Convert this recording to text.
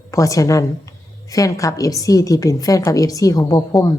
เพราะฉะนั้นแฟนคลับ FC ที่เป็นแฟนคลับ FC ของพ่อพรหม